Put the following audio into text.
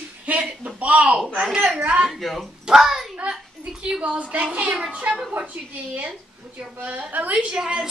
Hit the ball. I know, right? There you go. The cue ball's That camera, show me what you did with your butt. Alicia has.